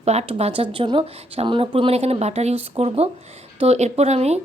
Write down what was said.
Part ভাজার জন্য সামান্য পরিমাণে এখানে বাটার ইউজ করব। তো এরপর আমি